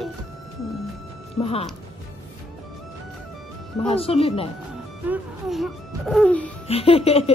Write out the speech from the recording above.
माहा माहा सोर लिरनाय?